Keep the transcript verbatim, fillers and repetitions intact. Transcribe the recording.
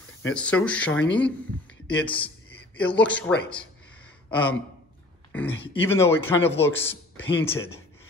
And it's so shiny, it's, it looks great. Um, even though it kind of looks painted.